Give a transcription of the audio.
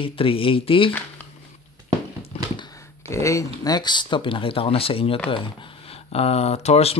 380. Okay, next to, pinakita ko na sa inyo to eh. Torx.